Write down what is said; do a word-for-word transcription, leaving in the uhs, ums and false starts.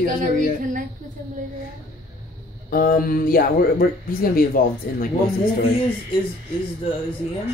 Gonna reconnect with him later on. Um, yeah, we're, we're he's gonna be involved in like What most of the story. movie is is is the is he in?